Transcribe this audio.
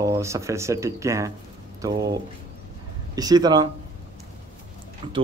सफ़ेद से टिक्के हैं। तो इसी तरह। तो।